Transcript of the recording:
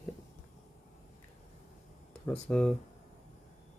थोड़ा सा।